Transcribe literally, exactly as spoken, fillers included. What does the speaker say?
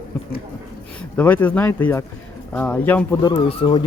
Давайте, знаєте як? А, я вам подарую сьогодні.